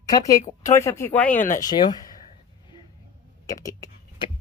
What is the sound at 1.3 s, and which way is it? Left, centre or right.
Speech, left.